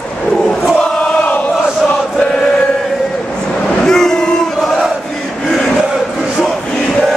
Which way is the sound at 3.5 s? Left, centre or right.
Centre.